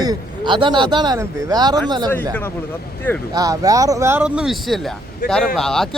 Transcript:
അതാണ് അലമ്പ്, വേറൊന്നും അലമ്പില്ല. സത്യമായിട്ടും. ആ, വേറൊന്നും വിഷയമില്ല. കാരണം ബാക്കി.